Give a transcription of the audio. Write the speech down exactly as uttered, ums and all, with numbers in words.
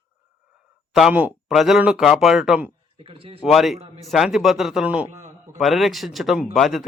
తాము ప్రజలను కాపాడటం, వారి శాంతి భద్రతలను పరిరక్షించటం బాధ్యత.